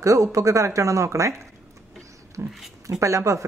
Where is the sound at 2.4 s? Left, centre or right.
Right.